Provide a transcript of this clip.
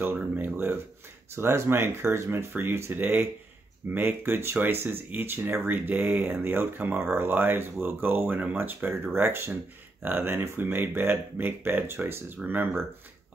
Children may live. So that is my encouragement for you today. Make good choices each and every day, and the outcome of our lives will go in a much better direction than if we make bad choices. Remember,